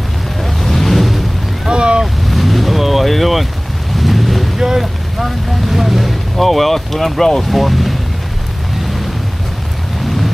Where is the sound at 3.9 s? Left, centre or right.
Centre.